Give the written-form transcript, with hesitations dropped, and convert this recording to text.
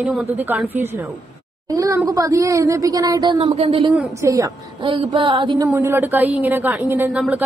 മൊത്തത്തിൽ കൺഫ്യൂഷൻ ആവും. എങ്കിലും നമുക്ക് പതിയെ എഴുന്നേപ്പിക്കാനായിട്ട് നമുക്ക് എന്തെങ്കിലും ചെയ്യാം. ഇപ്പൊ അതിന്റെ മുന്നിലോട്ട് കൈ ഇങ്ങനെ നമ്മൾ.